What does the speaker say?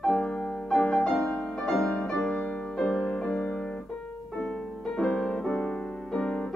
(no speech)